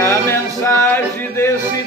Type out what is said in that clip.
A mensagem desse